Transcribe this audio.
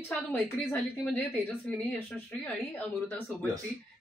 छान मैत्री झाली ती म्हणजे तेजस्विनी, यशस्वी आणि अमृता सोबतची.